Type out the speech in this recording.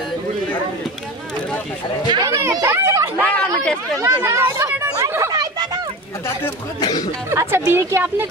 আচ্ছা, বিয়ে কি আপনি?